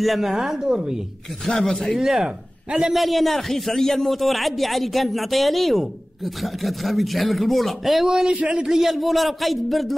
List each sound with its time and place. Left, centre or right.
0.0 s speech: centre
1.4 s speech: centre
2.0 s speech: centre
2.2 s speech: centre
2.9 s a man's voice: centre
8.1 s a man's voice: centre
8.6 s a man's voice: centre